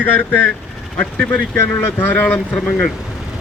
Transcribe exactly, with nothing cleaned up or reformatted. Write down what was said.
അധികാരത്തെ അട്ടിമറിക്കാനുള്ള ധാരാളം ശ്രമങ്ങൾ.